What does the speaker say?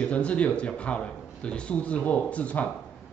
程式你就直接拍落，就是数字或字串。